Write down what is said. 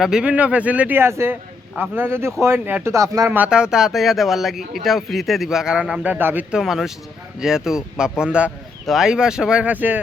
বিভিন্ন ফেসিলিটি আছে। আপনার যদি কইন একটু তো আপনার মাথাও তা আতাইয়া দেওয়ার লাগি, এটাও ফ্রিতে দিবা, কারণ আমরা দাবিত্ব মানুষ যেহেতু বাপনদা। তো আইবা সবার কাছে।